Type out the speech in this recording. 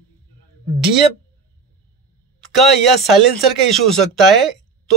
DF का या silencer का इशू हो सकता है। तो।